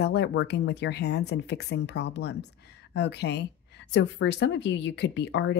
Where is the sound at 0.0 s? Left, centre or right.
Left.